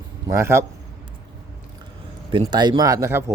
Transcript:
มาครับ เป็นไตรมาสนะครับผม